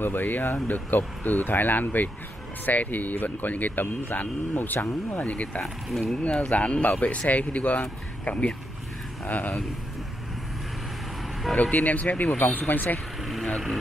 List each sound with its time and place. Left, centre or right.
0.0 s speech: left
4.7 s speech: left
5.2 s speech: left
5.6 s speech: centre
6.1 s speech: centre
11.7 s speech: left
13.2 s speech: centre